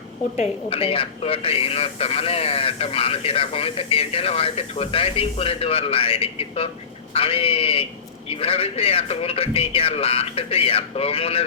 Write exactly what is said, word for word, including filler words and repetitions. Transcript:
মানে ওটাই ওটাই। এত একটা হেনস্থা, মানে একটা মানুষ এরকমই তো টেনশনে হয়তো সোসাইটি করে দেওয়ার লাইন, কিন্তু আমি কিভাবে যে এত পর্যন্ত টিকে আর লাস্টে তো এত মনে।